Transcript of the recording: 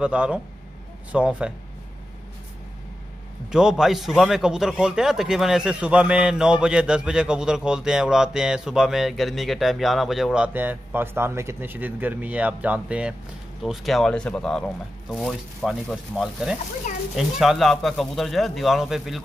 बता रहा हूँ, सौंफ है। जो भाई सुबह में कबूतर खोलते हैं, तकरीबन ऐसे सुबह में 9 बजे 10 बजे कबूतर खोलते हैं, उड़ाते हैं सुबह में, गर्मी के टाइम 11 बजे उड़ाते हैं। पाकिस्तान में कितनी शदीद गर्मी है आप जानते हैं, तो उसके हवाले से बता रहा हूँ मैं। तो वो इस पानी को इस्तेमाल करें, इंशाअल्लाह आपका कबूतर जो है दीवारों पे बिल्कुल।